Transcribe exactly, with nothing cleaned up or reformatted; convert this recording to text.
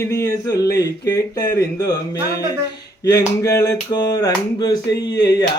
இனிய சொல்லை கேட்டறிந்தோமே. எங்களுக்கோர் அன்பு செய்ய.